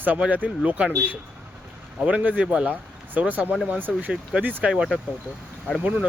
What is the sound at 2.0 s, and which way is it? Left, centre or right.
Speech, right.